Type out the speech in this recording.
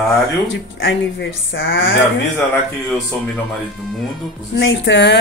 De aniversário. Já avisa lá que eu sou o melhor marido do mundo. Nem tanto.